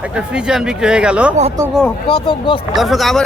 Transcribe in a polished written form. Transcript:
একটা ফ্রিজিয়ান বিক্রি হয়ে গেল। কত কত? দর্শক, আবার।